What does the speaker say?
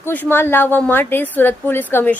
અંકુશમાં લાવવા માટે સુરત પોલીસ કમિશનર.